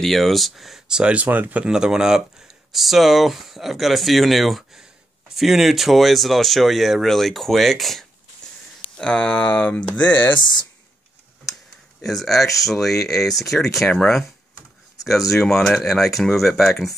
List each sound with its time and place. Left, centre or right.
0.0 s speech: centre
1.2 s speech: right
1.6 s speech: centre
8.9 s speech: centre
12.0 s speech: centre
15.3 s speech: centre